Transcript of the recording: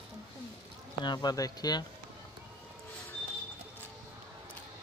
यहाँ पर देखिए।